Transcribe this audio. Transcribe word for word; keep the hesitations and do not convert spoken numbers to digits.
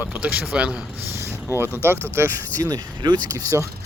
От, по тих Шифенгах. От, ну так то теж ціни людські, все.